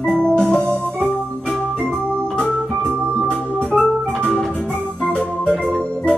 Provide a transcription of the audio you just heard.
(no speech)